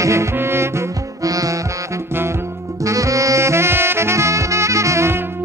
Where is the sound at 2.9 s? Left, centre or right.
Right.